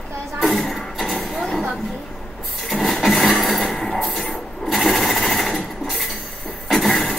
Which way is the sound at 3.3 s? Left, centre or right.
Centre.